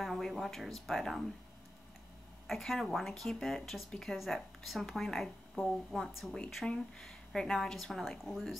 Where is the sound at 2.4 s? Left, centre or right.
Centre.